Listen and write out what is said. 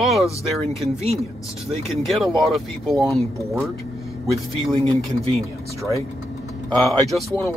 Because they're inconvenienced. They can get a lot of people on board with feeling inconvenienced, right? I just want to